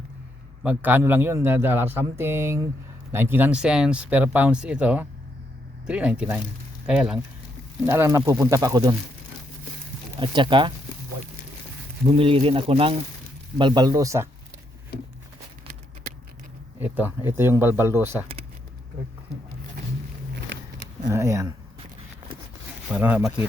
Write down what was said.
Magkano lang yun? Na dollar something, 99 cents per pounds ito. 3.99. Kaya lang, alam na pupunta pa ako doon. At saka, bumili rin ako ng balbaldosa. Ito yung balbaldosa. Ayan. Para makita.